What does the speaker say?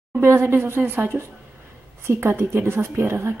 Me hacen esos ensayos si Katy tiene esas piedras aquí.